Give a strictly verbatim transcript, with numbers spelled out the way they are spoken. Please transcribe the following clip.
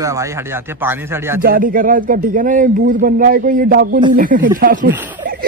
भाई हट जाती है, पानी से हट जाती है। जादी कर रहा है इसका, ठीक है ना, ये भूत बन रहा है कोई, ये डाकू नहीं लगा डाकू।